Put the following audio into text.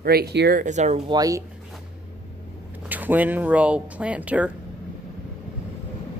Right here is our white twin row planter.